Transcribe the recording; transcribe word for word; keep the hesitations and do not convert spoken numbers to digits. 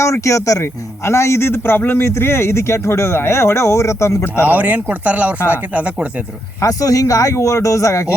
ಅವ್ರು ಕೇಳ್ತಾರ್ರಿ, ಅಣ್ಣ ಇದಿದ್ ಪ್ರಾಬ್ಲಮ್ ಐತ್ರಿ, ಇದು ಕೆಟ್ಟ ಹೊಡ್ಯೋದ, ಏ ಹೊಡೆ ಹೋಗ್ರಿ ಅಂತ ಅಂದ್ಬಿಡ್ತಾರ. ಅವ್ರ ಏನ್ ಕೊಡ್ತಾರಲ್ಲ ಅವ್ರ ಸ್ಟಾಕ್ ಅದ ಕೊಡ್ತಿದ್ರು. ಹಾ, ಸೊ ಹಿಂಗಾಗಿ ಓವರ್ ಡೋಸ್ ಆಗಾಕ.